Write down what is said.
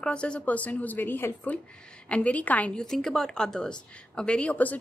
Across as a person who's very helpful and very kind. You think about others, a very opposite.